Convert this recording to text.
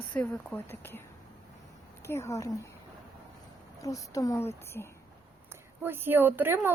Красиві котики. Такі гарні. Просто молодці. Ось я отримала.